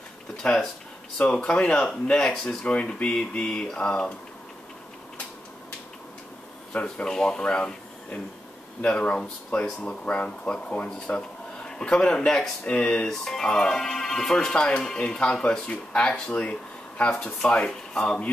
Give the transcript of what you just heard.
The test. So coming up next is going to be the so I'm just going to walk around in Netherealm's place and look around, collect coins and stuff. But coming up next is the first time in Conquest you actually have to fight.